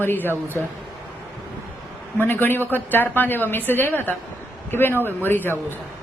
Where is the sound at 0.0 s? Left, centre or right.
Left.